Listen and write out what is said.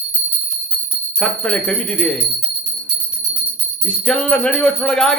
ಕತ್ತಲೆ ಕವಿದಿದೆ. ಇಷ್ಟೆಲ್ಲ ನಡೆಯುವಷ್ಟರೊಳಗಾಗ.